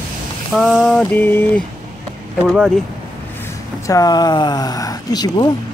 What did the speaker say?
Body, everybody. 자, 끼시고.